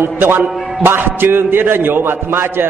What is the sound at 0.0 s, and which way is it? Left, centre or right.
A man's voice, right.